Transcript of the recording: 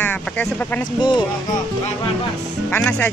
Pakai super panas, Bu. Panas aja.